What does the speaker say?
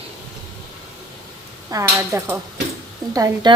আর দেখো ডালটা।